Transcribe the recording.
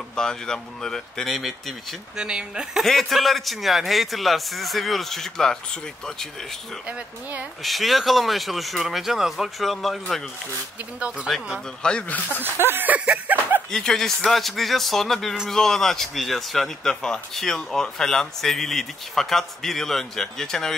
Daha önceden bunları deneyim ettiğim için. Deneyimle. Haterlar için yani. Haterlar, sizi seviyoruz çocuklar. Sürekli açıyı değiştiriyorum. Evet, niye? Işığı yakalamaya çalışıyorum Ecenaz. Bak şu an daha güzel gözüküyor. Dur Dibinde oturayım mı? bekle dur. Hayır. İlk önce size açıklayacağız, sonra birbirimize olanı açıklayacağız. Şu an ilk defa. 2 yıl falan sevgiliydik fakat bir yıl önce. Geçen öyle.